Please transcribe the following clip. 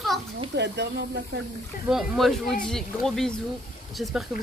Non, t'es la dernière de la famille. Bon, moi je vous dis gros bisous. J'espère que vous